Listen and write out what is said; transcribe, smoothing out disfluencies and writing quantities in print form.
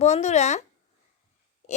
বন্ধুরা।